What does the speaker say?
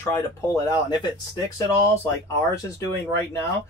Try to pull it out, and if it sticks at all, like ours is doing right now,